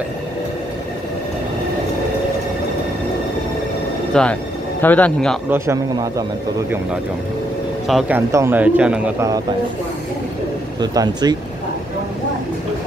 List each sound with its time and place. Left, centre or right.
4.1 s speech: centre
5.5 s speech: centre
7.9 s speech: centre
10.8 s speech: centre